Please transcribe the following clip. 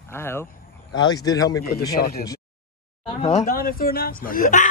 I help. Alex did help me put the shock in. Huh? Dinosaur now? It's not good.